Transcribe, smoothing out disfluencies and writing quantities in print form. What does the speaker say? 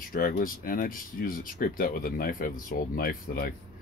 Stragglers, and I just use it, scrape that with a knife. I have this old knife that I